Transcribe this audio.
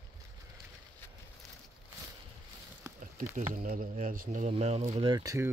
I think there's another, yeah, there's another mound over there too.